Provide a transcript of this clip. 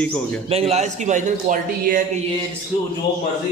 ठीक हो गया। बंगलाइज की भाईजान क्वालिटी ये है कि ये इसको जो मर्जी।